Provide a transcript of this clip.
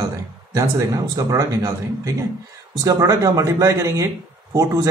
हैं, ध्यान से देखना, उसका प्रोडक्ट निकालते हैं, ठीक है। उसका प्रोडक्ट हम मल्टीप्लाई करेंगे 4 2।